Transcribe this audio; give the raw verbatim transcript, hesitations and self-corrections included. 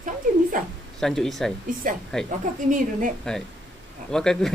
さんじゅうにさい。さんじゅういっさい。いっさい。はい。若く見えるね。はい。若く。